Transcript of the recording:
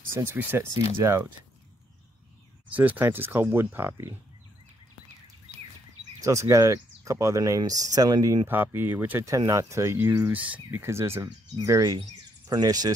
Since we set seeds out. So this plant is called Woodpoppy. It's also got a couple other names, Celandine poppy, which I tend not to use because there's a very pernicious